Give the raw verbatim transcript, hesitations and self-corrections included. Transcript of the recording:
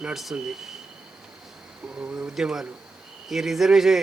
నడుస్తుంది ఉద్యమాలు. ఈ రిజర్వేషన్.